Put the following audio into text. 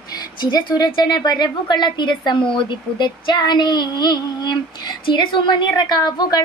ചിരസുരജന വരവുകള തിരസമോതി പുതച്ചാനേ. ചിരസുമനിറ കാവുകൾ.